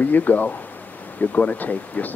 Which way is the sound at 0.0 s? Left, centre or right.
Left.